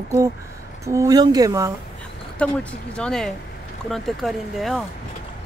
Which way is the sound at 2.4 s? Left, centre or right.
Centre.